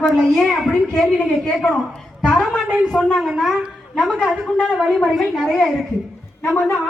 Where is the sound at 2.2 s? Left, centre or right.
Centre.